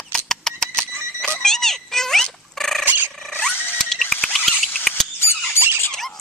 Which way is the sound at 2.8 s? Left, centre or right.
Right.